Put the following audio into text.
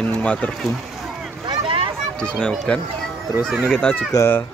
Waterboom di Sungai Ogan. Terus ini kita juga